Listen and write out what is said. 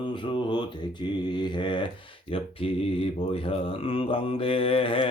수대지혜 여피보현 광대.